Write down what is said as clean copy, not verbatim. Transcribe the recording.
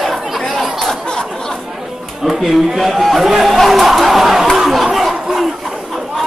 Okay, we got the grand.